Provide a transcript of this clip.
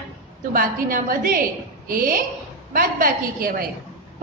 તો બાકીના વધે એ બાદબાકી કહેવાય.